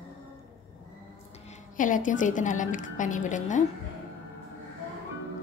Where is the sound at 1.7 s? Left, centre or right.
Left.